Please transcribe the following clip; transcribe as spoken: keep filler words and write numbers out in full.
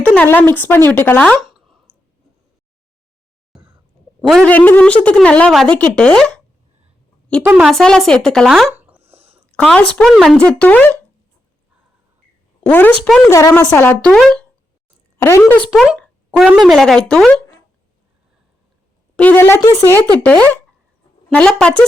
நல்லா மிக்ஸ் பண்ணி விட்டுக்கலாம். ஒரு ரெண்டு நிமிஷத்துக்கு நல்லா வதக்கிட்டு இப்போ மசாலா சேர்த்துக்கலாம். கால் ஸ்பூன் மஞ்சத்தூள், ஒரு ஸ்பூன் கரம் மசாலா தூள், ரெண்டு ஸ்பூன் குழம்பு மிளகாய் தூள். இப்போ இது எல்லாத்தையும் சேர்த்துட்டு நல்லா பச்சை.